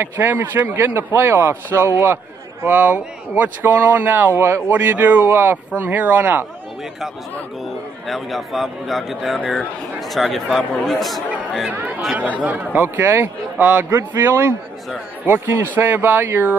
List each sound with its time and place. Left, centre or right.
0.0 s a man's voice: right
2.6 s speech: right
7.6 s a man's voice: centre
11.7 s a man's voice: right
13.6 s speech: right
13.8 s a man's voice: right